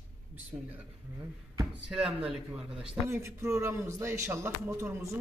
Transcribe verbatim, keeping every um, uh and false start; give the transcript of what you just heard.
Bismillahirrahmanirrahim. Selamünaleyküm arkadaşlar. Bugünkü programımızda inşallah motorumuzun